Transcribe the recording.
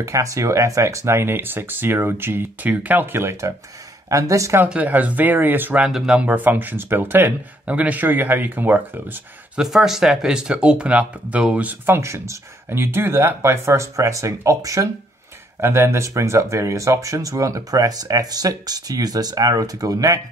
Casio fx9860G2 calculator. And this calculator has various random number functions built in. I'm going to show you how you can work those. So the first step is to open up those functions. And you do that by first pressing Option, and then this brings up various options. We want to press F6 to use this arrow to go next.